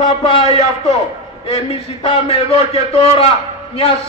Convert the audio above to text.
Θα πάει αυτό. Εμείς ζητάμε εδώ και τώρα μια